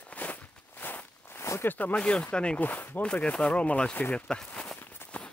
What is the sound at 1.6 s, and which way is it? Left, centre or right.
Speech, left.